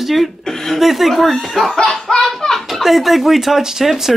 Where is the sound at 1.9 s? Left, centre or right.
Centre.